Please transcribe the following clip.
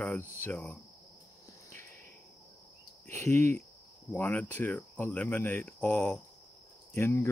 Because he wanted to eliminate all.